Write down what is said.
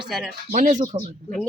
મને શું ખબર? મને.